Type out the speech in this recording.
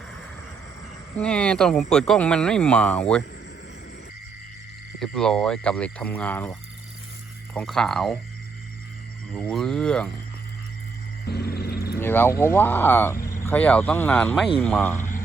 แน่ตอนผมเปิดกล้องมันไม่มาเว้ย เรียบร้อยกับเหล็กทำงานว่ะ ทองขาว รู้เรื่อง นี่เราก็ว่าเขย่าตั้งนานไม่มา